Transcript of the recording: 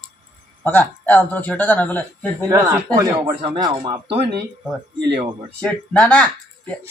પકા એ આમ થોડો શેઠ હતા ને પેલા શેઠ પેલી શેઠ આખો લેવો પડશે, અમે આમ આપતો હોય ને હવે. એ લેવો પડશે. શેઠ ના ના.